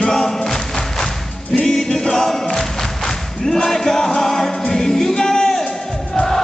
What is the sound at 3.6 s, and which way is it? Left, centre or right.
Music, centre.